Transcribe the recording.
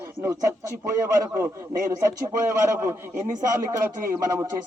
నువ్వు చచ్చిపోయే వరకు, నేను చచ్చిపోయే వరకు ఎన్నిసార్లు ఇక్కడ వచ్చి మనము.